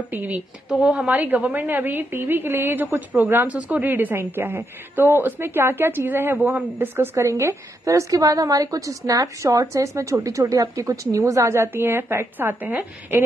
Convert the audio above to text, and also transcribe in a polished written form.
TB. तो वो हमारी गवर्नमेंट ने अभी टीबी के लिए जो कुछ प्रोग्राम्स उसको रीडिजाइन किया है, तो उसमें क्या क्या चीजें हैं वो हम डिस्कस करेंगे। फिर उसके बाद हमारे कुछ स्नैपशॉट्स हैं, इसमें छोटी छोटी आपकी कुछ न्यूज आ जाती हैं, फैक्ट्स आते हैं।